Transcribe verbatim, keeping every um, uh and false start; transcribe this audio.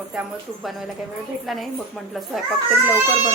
त्यामुळे तूप बनवायला काही वेळ भेटला नाही. मग म्हटलं स्वयंपाक तरी लवकर.